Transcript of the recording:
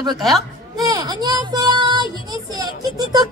해볼까요? 네, 안녕하세요. 유니스의 키티토.